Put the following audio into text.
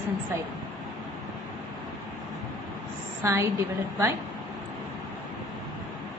Side divided by.